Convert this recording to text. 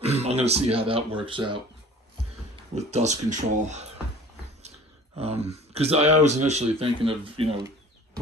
I'm going to see how that works out with dust control. Because I was initially thinking of, you know,